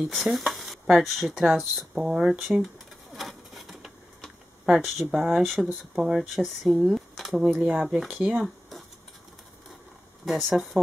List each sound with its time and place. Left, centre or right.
0.0 s stir: centre
5.1 s speech: centre
7.5 s speech: centre
8.4 s a sound: centre
10.2 s speech: centre